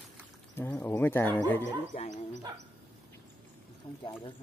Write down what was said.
Đó, uổng cái chài này thiệt. Cái chài này không chài được.